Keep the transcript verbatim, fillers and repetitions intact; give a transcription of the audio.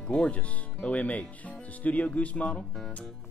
Gorgeous O M H. It's a Studio Goose model.